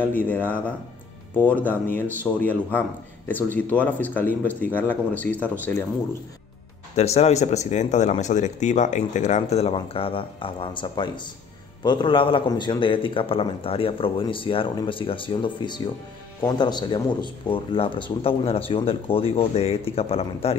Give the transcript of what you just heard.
Liderada por Daniel Soria Luján, le solicitó a la Fiscalía investigar a la congresista Roselia Murus, tercera vicepresidenta de la mesa directiva e integrante de la bancada Avanza País. Por otro lado, la Comisión de Ética Parlamentaria aprobó iniciar una investigación de oficio contra Roselia Murus por la presunta vulneración del Código de Ética Parlamentaria.